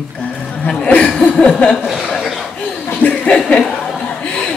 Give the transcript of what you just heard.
하는.